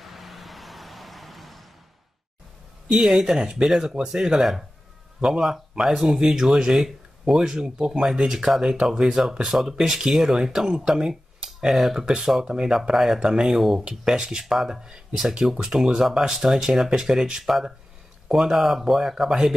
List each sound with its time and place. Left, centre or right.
0.0 s vehicle: centre
2.9 s speech: centre
12.4 s speech: right
12.9 s speech: centre
13.7 s speech: centre
14.4 s speech: centre
14.7 s speech: centre